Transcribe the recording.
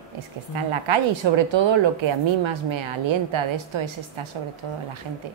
Es que está en la calle y sobre todo lo que a mí más me alienta de esto es está sobre todo la gente.